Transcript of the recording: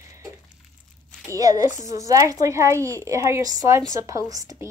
Yeah, this is exactly how your slime's supposed to be.